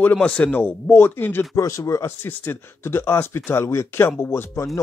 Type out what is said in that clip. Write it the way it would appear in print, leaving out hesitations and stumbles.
What am I saying now? Both injured persons were assisted to the hospital where Campbell was pronounced.